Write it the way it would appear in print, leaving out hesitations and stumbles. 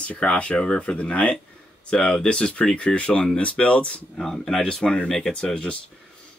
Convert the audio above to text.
To crash over for the night. So this is pretty crucial in this build, and I just wanted to make it so it was just